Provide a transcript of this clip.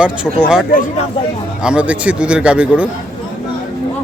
ছোট হাট, আমরা দেখছি দুধের গাভী গরু।